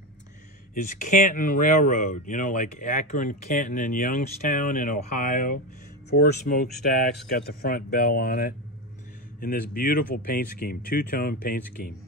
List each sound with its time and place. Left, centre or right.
0.7 s speech: left